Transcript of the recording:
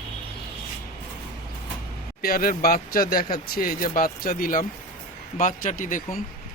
পেয়ারের বাচ্চা দেখাচ্ছি, এই যে বাচ্চা দিলাম, বাচ্চাটি দেখুন।